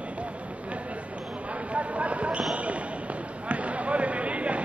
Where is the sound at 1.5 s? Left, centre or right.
Right.